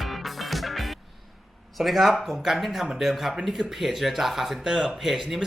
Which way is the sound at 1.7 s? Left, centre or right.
Centre.